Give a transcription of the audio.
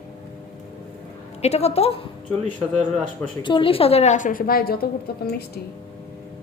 এটা কত? 40,000-এর আশপাশে। 40,000-এর আশেপাশে। ভাই, যত ঘুরতো তত মিষ্টি।